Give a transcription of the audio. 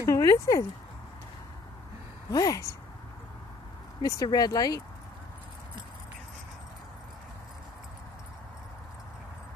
What is it? What? Mr. Red Light?